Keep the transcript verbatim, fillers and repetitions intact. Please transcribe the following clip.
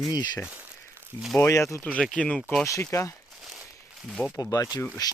Ніше. Бо я тут уже кинув кошика, бо побачив.